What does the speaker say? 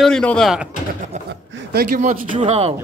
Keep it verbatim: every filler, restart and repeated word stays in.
Already know that. Thank you much, Drew Howe.